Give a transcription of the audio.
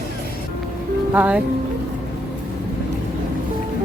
Hi.